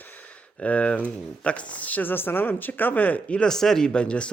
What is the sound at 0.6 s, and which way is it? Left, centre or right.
Speech, left.